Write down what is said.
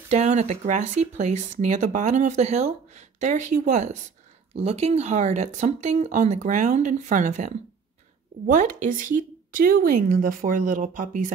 Down at the grassy place near the bottom of the hill, there he was, looking hard at something on the ground in front of him. "What is he doing?" the four little puppies